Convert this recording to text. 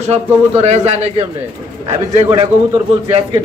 সব কবুতর এ জানে কেমনে? আমি যে কটা কবুতর বলছি আজকে।